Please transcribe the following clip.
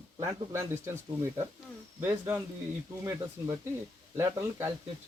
Plant to plant distance 2 meter. Based on the ఈ 2 మీటర్స్ని బట్టి lateral calculate.